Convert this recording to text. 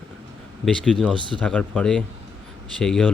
বেশ কিছুদিন অসুস্থ থাকার পরে সে।